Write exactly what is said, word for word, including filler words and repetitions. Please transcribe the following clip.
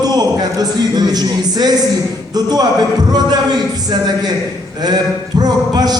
Підготовка до слідуючої сесії, до того, аби продавити все-таки е, про бажання.